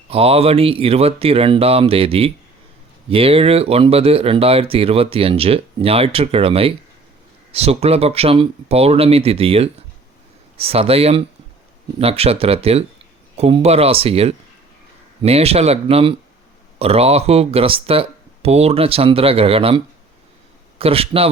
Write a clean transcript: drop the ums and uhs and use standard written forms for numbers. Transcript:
ஆவணி 22ஆம் தேதி 7/9/2025 ஞாயிற்றுக்கிழமை சுக்லபக்ஷம் பௌர்ணமி திதியில் சதயம் நட்சத்திரத்தில் கும்பராசியில் மேஷலக்னம் ராகு கிரஸ்த பூர்ணச்சந்திர கிரகணம் கிருஷ்ண.